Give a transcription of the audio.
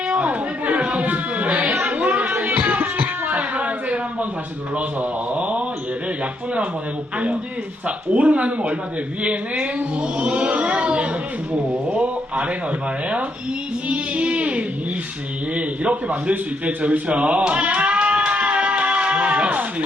아, 통분을 하고 싶은데. 자, 파란색을 한번 다시 눌러서 얘를 약분을 한번 해볼게요. 안 돼. 자, 5로 나누면 얼마 돼요? 위에는 9, 위에는 9고 아래는 얼마예요? 20. 20. 이렇게 만들 수 있겠죠, 그렇죠? 역시.